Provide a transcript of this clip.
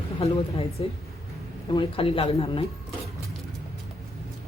हलवत राहायचे, त्यामुळे खाली लागणार नाही.